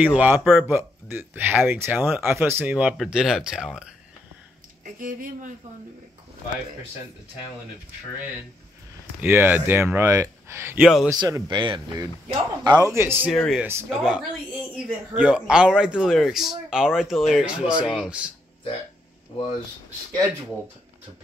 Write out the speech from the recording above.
Lauper, but having talent? I thought Cyndi Lauper did have talent. I gave you my phone to record. 5% the talent of Trid. Yeah, damn right. Yo, let's start a band, dude. I'll get serious about. Y'all really ain't even hurt me. Yo, I'll write the lyrics. I'll write the lyrics for the songs. That was scheduled to